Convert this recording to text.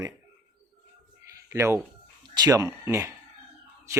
แล้วเชื่อมเนี่ย